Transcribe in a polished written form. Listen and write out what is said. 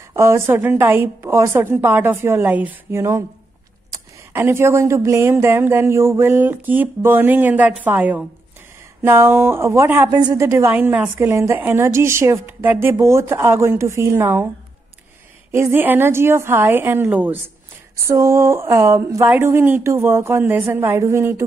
a certain type or certain part of your life. And if you're going to blame them, then you will keep burning in that fire. Now, what happens with the divine masculine, the energy shift that they both are going to feel now is the energy of high and lows. So why do we need to work on this and why do we need to